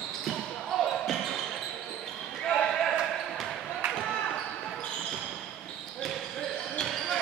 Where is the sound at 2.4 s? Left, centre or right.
Centre.